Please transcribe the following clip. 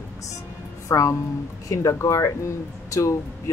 From kindergarten to,